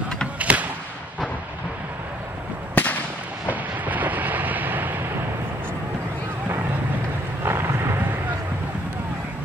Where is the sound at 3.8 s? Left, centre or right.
Right.